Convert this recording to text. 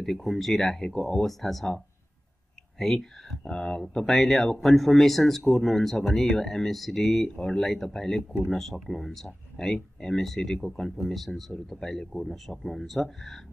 खुम्चिराखेको अवस्था छ है। तपाईले अब कन्फर्मेसन्स कोर्नुहुन्छ भने यो एमएसिडीहरूलाई तपाईले कोर्न सक्नुहुन्छ है। एमएसिडी को कन्फर्मेसन्सहरू तपाईले कोर्न सक्नुहुन्छ।